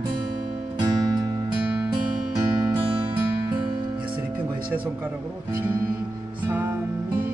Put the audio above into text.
예, three finger의 세 손가락으로 T, 3, 2.